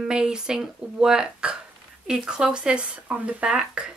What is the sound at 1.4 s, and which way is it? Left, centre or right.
Hiccup, right.